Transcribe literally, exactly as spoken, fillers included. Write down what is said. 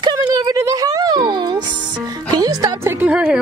Coming over to the house. Can you stop taking her hair?